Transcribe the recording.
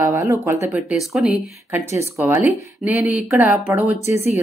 కావాలో కొలత పెట్టేసుకొని కట్ చేసుకోవాలి. నేను ఇక్కడ పొడవు వచ్చేసి